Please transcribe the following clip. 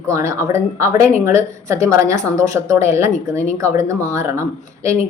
അവിടെ നിങ്ങൾ സത്യം പറഞ്ഞാൽ സന്തോഷത്തോടെ അല്ല നിൽക്കുന്നത്. നിങ്ങൾക്ക് അവിടെ നിന്ന് മാറണം, അല്ലെങ്കിൽ.